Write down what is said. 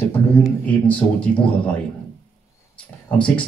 Blühen, ebenso die Wucherei. Am 6.